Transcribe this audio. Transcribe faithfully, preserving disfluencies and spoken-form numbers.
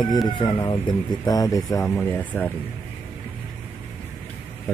Lagi di channel Gempita Desa Mulyasari.